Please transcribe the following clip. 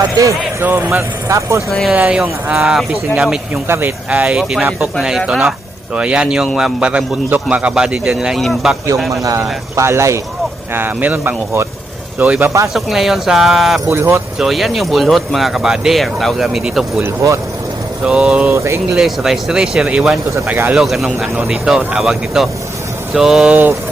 Kabady. So tapos na nila yung pisin gamit yung karit ay tinapok na ito, no. So ayan yung parang bundok, mga kabady, dyan nila inimbak yung mga palay na meron pang uhot. So ipapasok na yon sa bulhot. So yan yung bulhot, mga kabady. Ang tawag namin dito bulhot. So sa English, rice thresher, iwan ko sa Tagalog anong ano dito, tawag dito. So